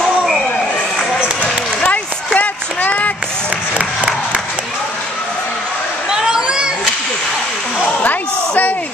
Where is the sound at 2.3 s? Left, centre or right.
Left.